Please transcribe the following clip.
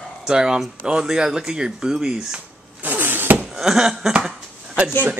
Sorry, Mom. Oh, look at your boobies. I just